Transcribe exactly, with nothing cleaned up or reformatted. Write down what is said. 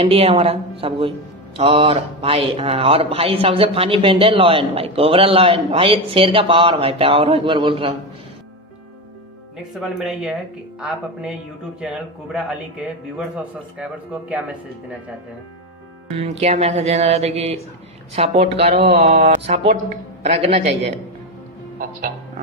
ही है हमारा सब कोई। और भाई हाँ, और भाई सबसे फनी फ्रेंड है लॉयन भाई, कोबरा लॉयन भाई, शेर का पावर भाई, पावर एक बार बोल रहा हूँ। नेक्स्ट सवाल मेरा यह है कि आप अपने YouTube channel कुबरा अली के व्यूअर्स और सब्सक्राइबर्स को क्या मैसेज देना चाहते हैं? क्या मैसेज देना चाहते हैं कि सपोर्ट करो और सपोर्ट रखना चाहिए। अच्छा।